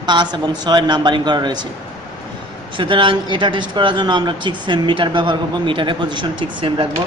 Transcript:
5 এবং 6 নাম্বারিং করা রয়েছে। সুতরাং এটা টেস্ট করার জন্য আমরা ঠিক সেম মিটার ব্যবহার করব, মিটারের পজিশন ঠিক সেম রাখবো।